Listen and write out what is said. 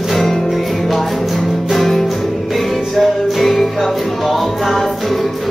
ไม่ไหว นี้เธอมีคำบอกลาสู่